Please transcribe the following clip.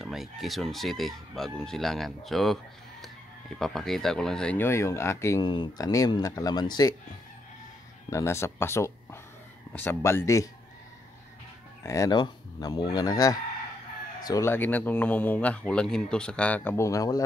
Sa may Quezon City, Bagong Silangan. So, ipapakita ko lang sa inyo yung aking tanim na kalamansi na nasa paso, nasa balde. Ayan oh, namunga na siya. So, lagi na itong namumunga, walang hinto sa kakabunga. Wala.